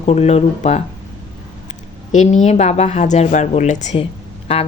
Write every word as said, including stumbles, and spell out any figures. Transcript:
করল রূপা। এ নিয়ে বাবা হাজারবার বলেছে।